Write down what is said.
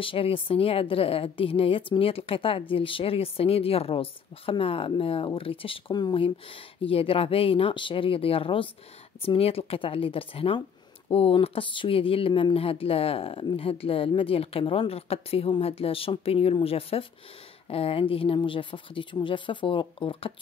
الشعيريه الصينية عندي هنايا 8 القطع ديال الشعيريه الصينية ديال الروز، واخا ما وريتهاش لكم. المهم هي دي راه باينة الشعيريه ديال الروز، 8 القطع اللي درت هنا، ونقصت شوية ديال الماء من هاد الماء ديال القمرون، رقدت فيهم هاد الشامبينيون المجفف. عندي هنا المجفف، خديته مجفف ورقدت.